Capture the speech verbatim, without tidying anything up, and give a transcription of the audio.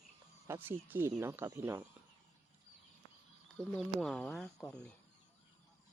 ผักชีจีนเนาะกับพี่น้อง คือมัวๆว่ากล่องนี่